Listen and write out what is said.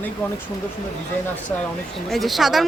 অনেক অনেক সুন্দর সুন্দর ডিজাইন আসছে আর অনেক সুন্দর সুন্দর কালার। এই যে সাদার।